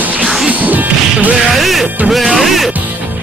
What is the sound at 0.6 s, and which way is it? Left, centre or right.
Whip, right.